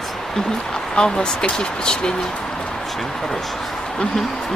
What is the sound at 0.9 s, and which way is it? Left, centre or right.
Speech, left.